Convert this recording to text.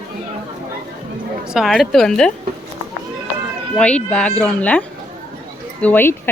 So அடுத்து வந்து white பேக்ரவுண்டில் இது ஒயிட்.